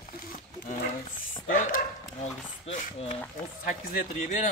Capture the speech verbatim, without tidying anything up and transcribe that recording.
Suti, molni suti o'n sakkiz litrga beraman.